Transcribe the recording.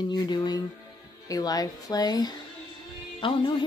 Doing a live play. Oh no, here.